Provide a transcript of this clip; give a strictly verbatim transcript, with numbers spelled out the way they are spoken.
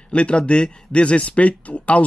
Letra D, desrespeito aos